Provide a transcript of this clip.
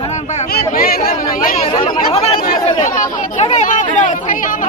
सगळे बाजूला.